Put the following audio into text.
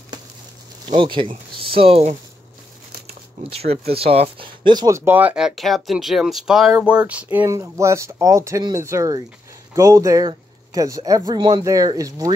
Okay, so let's rip this off. This was bought at Captain Jim's Fireworks in West Alton, Missouri. Go there, because everyone there is